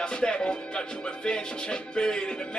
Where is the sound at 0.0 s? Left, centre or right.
Left.